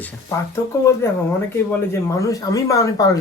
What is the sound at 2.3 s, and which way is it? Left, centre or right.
Speech, centre.